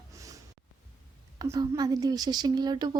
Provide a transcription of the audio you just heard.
അപ്പം അതിന്റെ വിശേഷങ്ങളിലോട്ട്.